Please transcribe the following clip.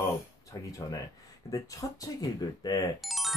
자기 전에. 근데 첫 책 읽을 때.